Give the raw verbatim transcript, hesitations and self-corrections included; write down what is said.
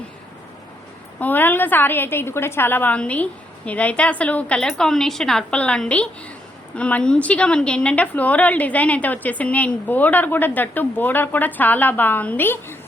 ఓవరాల్గా సారీ అయితే ఇది కూడా చాలా బాగుంది. ఇదైతే అసలు colour combination purple అండి. మంచిగా మనకి ఏంటంటే ఫ్లోరల్ డిజైన్ అయితే వచ్చేసింది. అండ్ బోర్డర్ కూడా, that border కూడా చాలా బాగుంది.